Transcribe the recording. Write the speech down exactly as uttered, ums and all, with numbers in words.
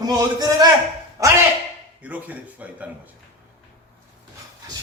그러면 어디 들어가? 아래! 이렇게 될 수가 있다는 거죠. 다시.